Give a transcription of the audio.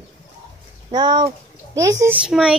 Now, this is my